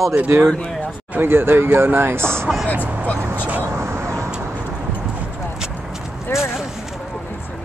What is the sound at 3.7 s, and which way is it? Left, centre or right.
Vehicle, right.